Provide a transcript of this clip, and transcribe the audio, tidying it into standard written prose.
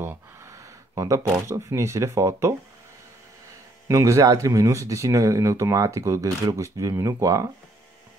Quanto a posto, finisci le foto. Non c'è altri menu, se ti sono in automatico, c'è solo questi due menu qua.